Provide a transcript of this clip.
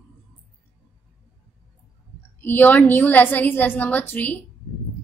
Your new lesson is lesson number 3.